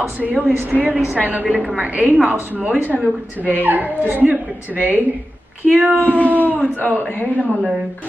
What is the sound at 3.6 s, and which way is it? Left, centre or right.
Speech, right.